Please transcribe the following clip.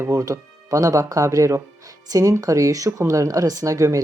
Vurdu. "Bana bak Cabrero, senin karıyı şu kumların arasına gömerim.